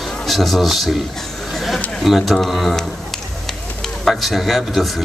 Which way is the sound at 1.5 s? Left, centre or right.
Centre.